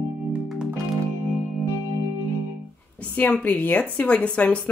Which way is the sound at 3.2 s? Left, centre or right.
Left.